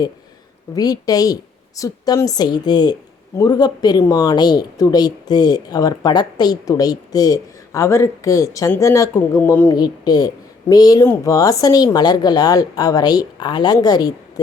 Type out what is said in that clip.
வீட்டை சுத்தம் செய்து முருகப்பெருமானை துடைத்து, அவர் படத்தை துடைத்து, அவருக்கு சந்தன குங்குமம் இட்டு, மேலும் வாசனை மலர்களால் அவரை அலங்கரித்து.